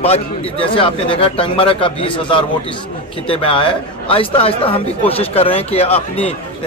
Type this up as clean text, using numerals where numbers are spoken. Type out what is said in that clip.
बाकी जैसे आपने देखा टंगमर्ग का 20,000 वोट इस खिते में आया है। आहिस्ता आहिस्ता हम भी कोशिश कर रहे हैं कि अपनी